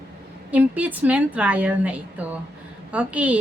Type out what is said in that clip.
impeachment trial na ito. Okay.